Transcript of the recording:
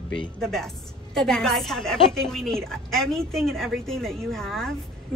Be? The best. The best. You guys have everything we need. Anything and everything that you have.